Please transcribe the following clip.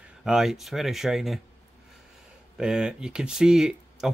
Aye, it's very shiny. You can see